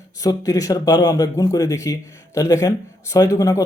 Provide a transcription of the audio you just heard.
36 আর 12 আমরা গুণ করে দেখি, তাহলে দেখেন 6 দুগুণা কত?